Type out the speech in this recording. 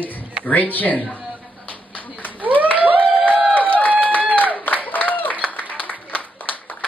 Gretchen.